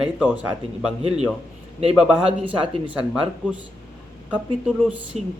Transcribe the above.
Ito sa ating Ebanghelyo na ibabahagi sa atin ni San Marcos, Kapitulo 5.